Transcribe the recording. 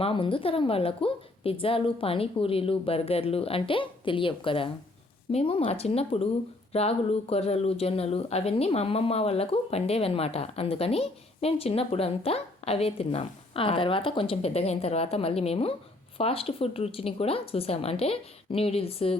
మా ముందు తరం వాళ్లకు పిజ్జాలు, పానీపూరీలు, బర్గర్లు అంటే తెలియవు కదా. మేము మా చిన్నప్పుడు రాగులు, కొర్రలు, జొన్నలు అవన్నీ మా అమ్మమ్మ వాళ్ళకు పండేవన్నమాట. అందుకని మేము చిన్నప్పుడు అంతా అవే తిన్నాం. ఆ తర్వాత కొంచెం పెద్దగా అయిన తర్వాత మళ్ళీ మేము ఫాస్ట్ ఫుడ్ రుచిని కూడా చూసాం. అంటే న్యూడిల్స్,